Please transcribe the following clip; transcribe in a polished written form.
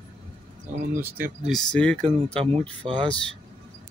Estamos nos tempos de seca, não está muito fácil.